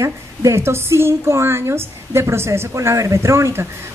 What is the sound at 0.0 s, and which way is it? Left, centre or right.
A woman's voice, right.